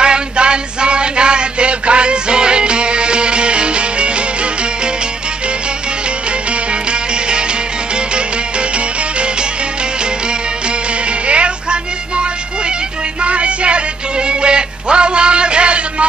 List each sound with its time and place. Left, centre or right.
0.0 s a sound: right
6.7 s music: right
11.2 s music: right